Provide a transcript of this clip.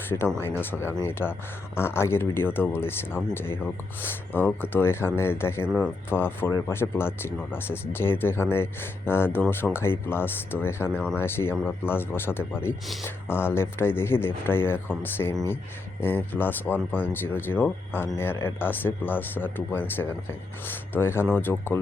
সেটা মাইনাস হবে। আমি এটা আগের ভিডিওতেও বলেছিলাম। যাই হোক, তো এখানে দেখেন ফোরের পাশে প্লাস চিহ্নটা আছে, যেহেতু এখানে দোনো সংখ্যাই প্লাস, তো এখানে অনায়াসেই আমরা প্লাস বসাতে পারি। লেফটটাই দেখি, লেফটটাইও এখন সেমই +1.00, আর নেয়ার এট আছে +2.75। তো এখানেও যোগ করলে।